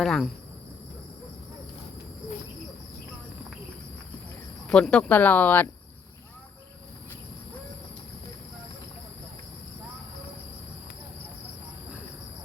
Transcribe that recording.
รั่ง ฝนตกตลอด